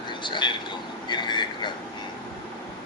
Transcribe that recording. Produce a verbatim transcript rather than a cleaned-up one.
ఎనిమిది ఎకరాలు.